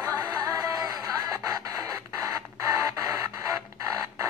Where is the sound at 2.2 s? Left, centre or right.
Right.